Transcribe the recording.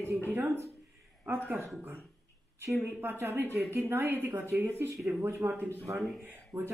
Իրանց ատկաս կուկան։ Չի մի պատճառն ինչ էր, նայ էդի կա չէ, ես ինչ գիտեմ, ոչ մարդ իմ սպանի, ոչ։